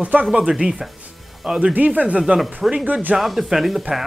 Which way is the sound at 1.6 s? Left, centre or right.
Right.